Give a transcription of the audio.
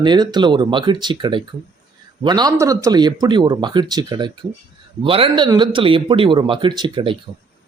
நேரத்தில் ஒரு மகிழ்ச்சி கிடைக்கும்? வனாந்தரத்தில் எப்படி ஒரு மகிழ்ச்சி கிடைக்கும்? வறண்ட நிலத்தில் எப்படி ஒரு மகிழ்ச்சி கிடைக்கும்?